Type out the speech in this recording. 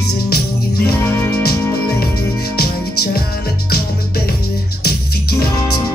Know you never be my lady. Why you tryna call me baby? If you get too